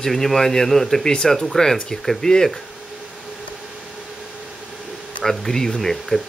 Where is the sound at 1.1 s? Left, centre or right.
Left.